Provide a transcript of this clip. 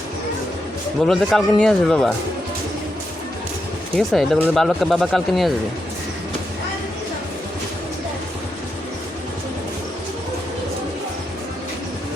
বলবো যে কালকে নিয়ে আসবে বাবা, ঠিক আছে? এটা বললে বাবা বাবা কালকে নিয়ে আসবে।